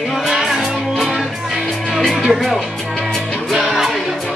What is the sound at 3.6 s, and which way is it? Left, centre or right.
Music, centre.